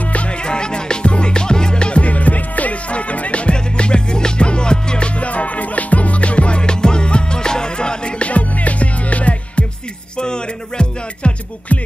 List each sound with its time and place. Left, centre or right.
0.0 s music: left
8.3 s music: left
10.1 s music: left
11.7 s music: left